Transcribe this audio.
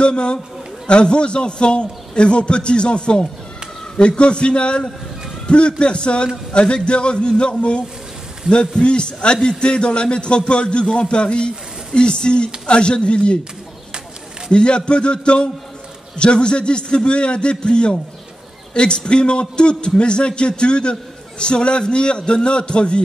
Demain à vos enfants et vos petits-enfants, et qu'au final, plus personne avec des revenus normaux ne puisse habiter dans la métropole du Grand Paris, ici à Gennevilliers. Il y a peu de temps, je vous ai distribué un dépliant exprimant toutes mes inquiétudes sur l'avenir de notre ville.